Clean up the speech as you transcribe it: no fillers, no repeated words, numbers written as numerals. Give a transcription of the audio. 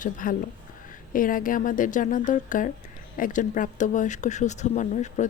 ভালো। এর আগে আমাদের জানা দরকার, একজন প্রাপ্তবয়স্ক সুস্থ মানুষ।